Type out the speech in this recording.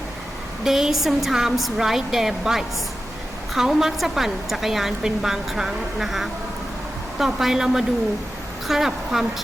They sometimes ride their bikes. เขามักจะปั่นจักรยานเป็นบางครั้งนะคะ ต่อไปเรามาดูระดับความ